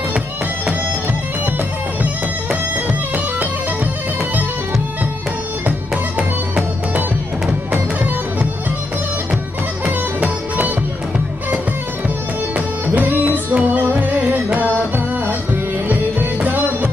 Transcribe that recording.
Βρίσκω ένα δάχτυλι.